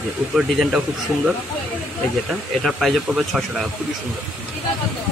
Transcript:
উপরের ডিজাইনটাও খুব সুন্দর। এই যেটা, এটার প্রাইস পড়বে 600 টাকা, খুবই সুন্দর।